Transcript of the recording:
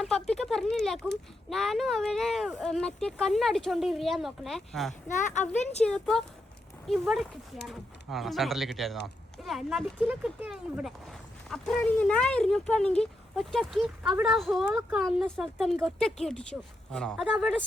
പപ്പിക്ക് പറഞ്ഞില്ലേക്കും, ഞാനും അവനെ മറ്റേ കണ്ണടിച്ചോണ്ട് എറിയാൻ നോക്കണേ. ഞാൻ അവൻ ചെയ്തപ്പോ ഇവിടെ കിട്ടിയാണ്. ആണോ? സെന്ററിൽ കിട്ടിയായിരുന്നോ? ഇല്ല, നടുക്കില് കിട്ടിയ ഇവിടെ. അപ്പഴാണെങ്കിൽ ഞാൻ എറിഞ്ഞപ്പോഴാണെങ്കിൽ ഒറ്റക്ക് അവിടെ ആ ഹോള് കാണുന്ന സ്ഥലത്താണെങ്കിൽ ഒറ്റക്ക് അടിച്ചു. ആണോ? അത് അവിടെ.